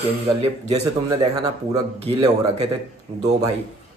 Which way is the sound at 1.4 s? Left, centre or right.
Centre.